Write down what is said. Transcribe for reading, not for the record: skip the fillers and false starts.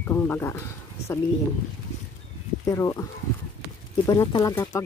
Kung baga sabihin. Pero iba na talaga pag